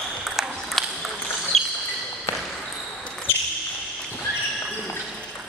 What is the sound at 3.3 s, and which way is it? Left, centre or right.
Basketball bounce, left.